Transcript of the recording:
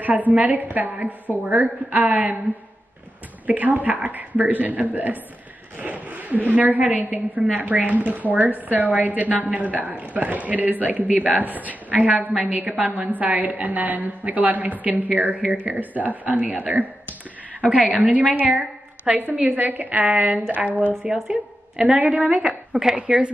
Cosmetic bag for the Calpak version of this. I've never had anything from that brand before, so I did not know that, but it is like the best. I have my makeup on one side and then like a lot of my skincare, hair care stuff on the other. Okay, I'm gonna do my hair, play some music, and I will see y'all soon. And then I gotta do my makeup. Okay, here's